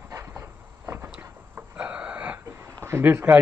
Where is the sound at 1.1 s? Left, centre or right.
Centre.